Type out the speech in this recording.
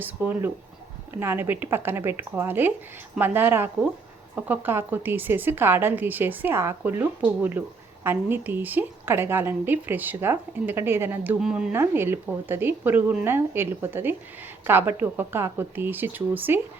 స్పూన్లు నానబెట్టి పక్కన పెట్టుకోవాలి. మందారాకు ఒక్కొక్క ఆకు తీసేసి కాడలు తీసేసి ఆకులు పువ్వులు అన్నీ తీసి కడగాలండి ఫ్రెష్గా. ఎందుకంటే ఏదైనా దుమ్మున్నా వెళ్ళిపోతుంది, పురుగున్నా వెళ్ళిపోతుంది. కాబట్టి ఒక్కొక్క ఆకు తీసి చూసి.